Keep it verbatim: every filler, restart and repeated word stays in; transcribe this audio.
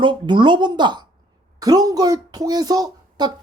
눌러본다. 그런 걸 통해서 딱.